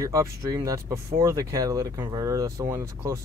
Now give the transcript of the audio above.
Your upstream, that's before the catalytic converter. That's the one that's closest.